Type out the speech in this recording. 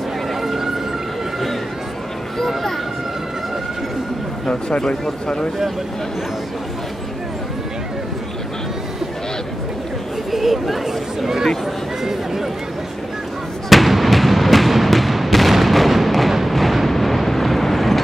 No, sideways, hold it sideways. Ready?